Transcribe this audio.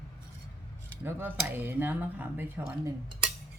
แล้วก็ใส่น้ำมะขามไปช้อนหนึ่ง